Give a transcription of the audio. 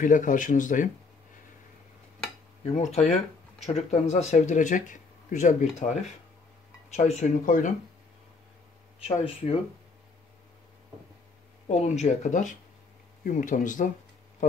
Ile karşınızdayım. Yumurtayı çocuklarınıza sevdirecek güzel bir tarif. Çay suyunu koydum. Çay suyu oluncaya kadar yumurtamız da